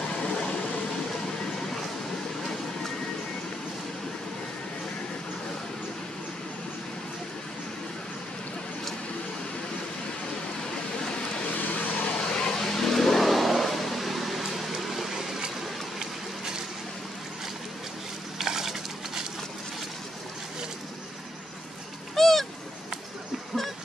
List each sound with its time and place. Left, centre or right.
11.5 s vehicle: left
12.2 s vehicle: centre
16.0 s a sound: centre
18.4 s stir: centre
22.1 s bird: centre